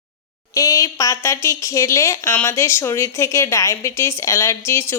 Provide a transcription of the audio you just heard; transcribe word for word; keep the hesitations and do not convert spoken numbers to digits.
এই পাতাটি খেলে আমাদের শরীর থেকে ডায়াবেটিস, অ্যালার্জি।